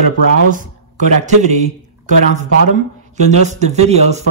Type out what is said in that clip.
Go to Browse, go to Activity, go down to the bottom, you'll notice the videos for